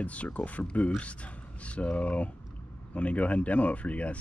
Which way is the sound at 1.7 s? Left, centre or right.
Left.